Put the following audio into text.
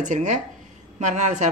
வச்சுருங்க. மறுநாள்.